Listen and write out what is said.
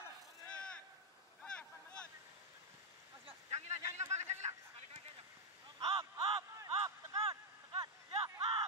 Jangan hilang, jangan hilang, Bagas, jangan hilang. Up, up, up, tekan, tekan. Ya, up.